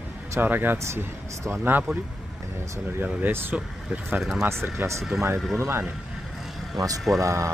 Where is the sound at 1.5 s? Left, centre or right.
Right.